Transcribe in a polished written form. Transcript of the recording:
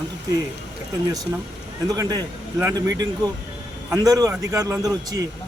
సంతృప్తి వ్యక్తం చేస్తున్నాం. ఎందుకంటే ఇలాంటి మీటింగ్కు అందరూ అధికారులు అందరూ వచ్చి.